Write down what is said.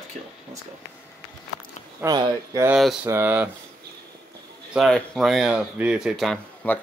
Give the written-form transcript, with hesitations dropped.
Kill. Let's go. Alright, guys. Sorry, running out of videotape time. Like